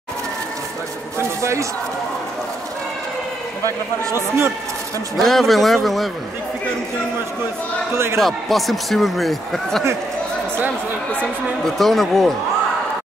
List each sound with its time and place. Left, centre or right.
1.1 s a sound: right
4.0 s a man's voice: right
5.1 s speech: centre
7.9 s a man's voice: right
8.2 s speech: centre
11.6 s speech: centre